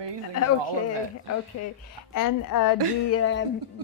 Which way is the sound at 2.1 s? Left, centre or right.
Left.